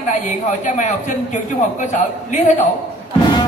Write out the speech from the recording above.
Đại diện Hội cha mẹ học sinh trường trung học cơ sở Lý Thái Tổ.